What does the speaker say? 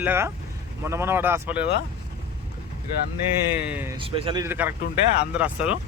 మెల్లగా మొన్న మొన్న పడ్డ హాస్పిటల్ కదా, ఇక్కడ అన్ని స్పెషాలిటీ కరెక్ట్ ఉంటే అందరు వస్తారు.